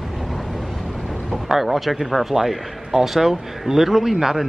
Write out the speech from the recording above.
All right, we're all checked in for our flight. Also, literally not a